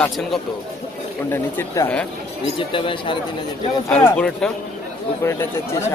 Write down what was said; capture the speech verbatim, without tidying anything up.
আছেন কত? কোনটা, নিচেরটা? হ্যাঁ। নিচেরটা ভাই সাড়ে তিন হাজার টাকা। আর উপরেরটা? উপরেরটা চাচ্ছি।